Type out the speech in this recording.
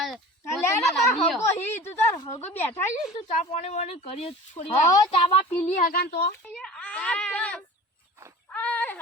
લે ને તાર હગો હી તું તાર હગો બેઠા છે, તું ચા પાણી વાણી કરીએ થોડી વાર. હો, ચા બા પી લી હગાન તો. આ.